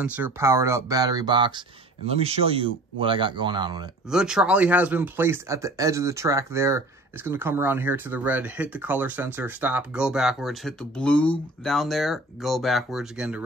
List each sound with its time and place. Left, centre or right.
0.0 s speech: centre
4.1 s speech: centre